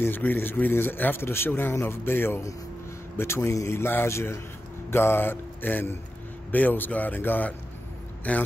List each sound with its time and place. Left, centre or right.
0.0 s speech: left